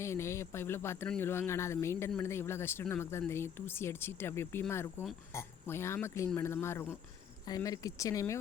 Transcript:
எப்போ இவ்வளோ பாத்திரம்னு சொல்லுவாங்க. ஆனால் அதை மெயின்டைன் பண்ணுறது எவ்வளோ கஷ்டம்னு நமக்கு தான் தெரியும். தூசி அடிச்சிட்டு அப்படி எப்படியுமா இருக்கும், ஓயாமல் க்ளீன் பண்ணுற மாதிரி இருக்கும். அதே மாதிரி கிச்சனையுமே.